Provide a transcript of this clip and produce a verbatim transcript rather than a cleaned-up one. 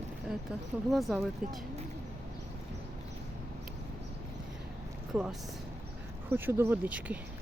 Это, в глаза летить. Клас. Хочу до водички.